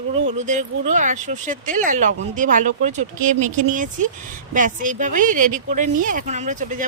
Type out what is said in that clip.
গুঁড়ো, হলুদের গুঁড়ো আর সর্ষের তেল আর লবণ দিয়ে ভালো করে চটকিয়ে মেখে নিয়েছি। ব্যাস, এইভাবেই রেডি করে নিয়ে এখন আমরা চলে যাব।